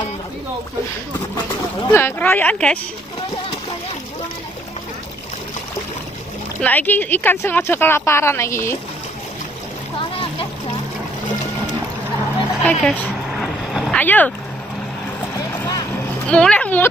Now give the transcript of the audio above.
Nah, keroyokan, guys. Nah, iki ikan sengaja kelaparan iki. Hai, guys. Ayo. Mulai.